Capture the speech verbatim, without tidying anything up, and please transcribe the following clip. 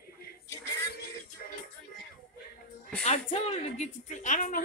I told her to get the three. I don't know.